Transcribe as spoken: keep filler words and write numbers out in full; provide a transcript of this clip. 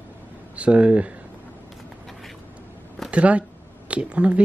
So, did I get one of these?